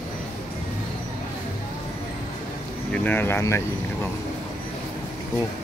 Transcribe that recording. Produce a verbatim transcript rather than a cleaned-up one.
อยู่หน้าร้านนายอินครับผม โอ้